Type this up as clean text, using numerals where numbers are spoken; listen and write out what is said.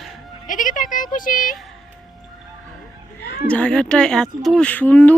এদিকে তাকাও খুশি। জায়গাটা এত সুন্দর।